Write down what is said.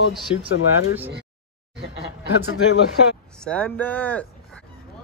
Chutes and Ladders? That's what they look like. Send it.